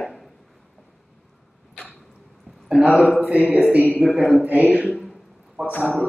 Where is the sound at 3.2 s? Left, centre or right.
Right.